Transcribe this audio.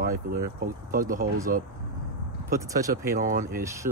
Filler, plug the holes up, put the touch-up paint on, and it should.